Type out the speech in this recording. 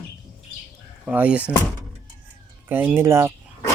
Ayos na. Kaya nilak.